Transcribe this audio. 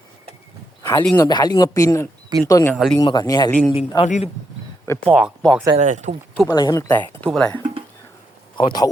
หาลิงก่อนไปหาลิงมาปีนต้นก่อนเอาลิงมาก่อนนี่หาลิงเอาลิงไปปอกใส่อะไรทุบอะไรให้มันแตกทุบอะไร เขาเถา